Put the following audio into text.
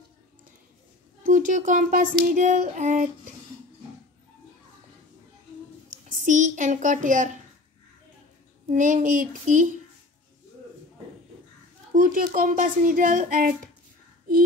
Put your compass needle at C and cut here. Name it E. Put your compass needle at E.